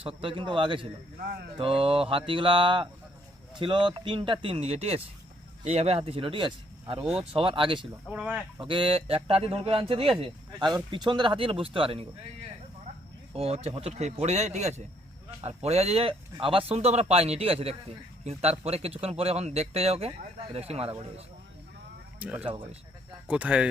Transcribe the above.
সত্য কিন্তু ও আগে ছিল। তো হাতিগুলা ছিল তিনটা তিন দিকে, ঠিক আছে, এইভাবে হাতি ছিল, ঠিক আছে। আর ও সবার আগে ছিল। ওকে একটা হাতি ধর করে আনছে, ঠিক আছে, আর ওর পিছন ধরে হাতি বুঝতে পারেনি গো। ও হচ্ছে হোঁচট খেয়ে পড়ে যায়, ঠিক আছে। আর পড়ে যায় যে আবার শুনতে আমরা পাইনি, ঠিক আছে, দেখতে। কিন্তু তারপরে কিছুক্ষণ পরে যখন দেখতে যাই ওকে, তো দেখছি মারা পড়ে গেছে, চাপা পড়েছে। কোথায়?